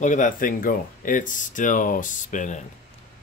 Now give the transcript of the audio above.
Look at that thing go. It's still spinning.